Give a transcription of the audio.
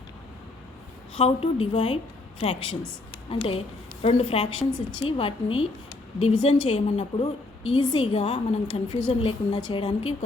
How to divide fractions అంటే రెండు fractions ఇచ్చి వాటిని డివిజన్ చేయమన్నప్పుడు ఈజీగా మనం కన్ఫ్యూజన్ లేకుండా చేయడానికి ఒక